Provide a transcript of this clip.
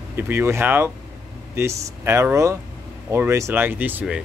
If you have this error, always like this way.